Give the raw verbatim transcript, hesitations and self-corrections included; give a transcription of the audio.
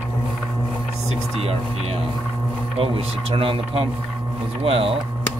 sixty R P M. Oh, we should turn on the pump as well.